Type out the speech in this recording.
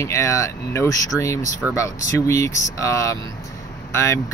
At no streams for about 2 weeks. I'm